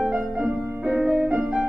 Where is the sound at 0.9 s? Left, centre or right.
Centre.